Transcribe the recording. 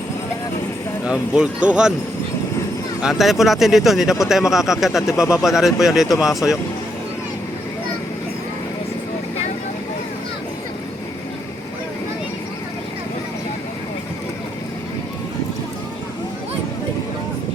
Ang bultuhan. Antayin po natin dito, hindi na po tayo makakakyat at ibababa na rin po yan dito mga soyo.